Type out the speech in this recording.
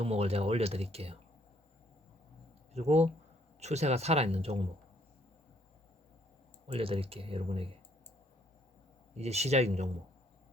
종목을 제가 올려드릴게요. 그리고 추세가 살아있는 종목 올려드릴게요. 여러분에게. 이제 시작인 종목.